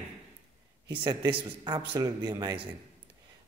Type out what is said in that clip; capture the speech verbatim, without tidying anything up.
He said this was absolutely amazing.